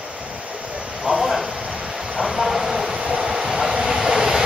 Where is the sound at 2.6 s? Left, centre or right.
Centre.